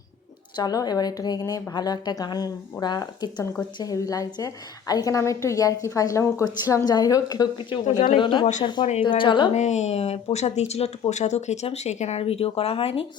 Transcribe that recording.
চলো এবার একটু এখানে ভালো একটা গান ওরা কীর্তন করছে, হেভি লাগছে। আর এখানে আমি একটু ইয়ার্কি ফাজলামো করছিলাম, যাই হোক কেউ কিছু মনে করো না। একটু বসার পর এবার চলো ওখানে প্রসাদ দিয়েছিলো, একটু প্রসাদও খেয়েছিলাম, সেখানে আর ভিডিও করা হয়নি।